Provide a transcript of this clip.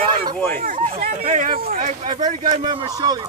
Louder voice. Hey, I've already got him on my shoulder.